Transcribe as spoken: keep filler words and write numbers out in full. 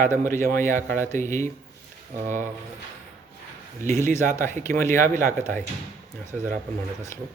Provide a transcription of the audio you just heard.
कादंबरी जेव्हा या काळातही लिहिली जात आहे किंवा लिहावी लागत आहे असं जर आपण म्हणत असलो.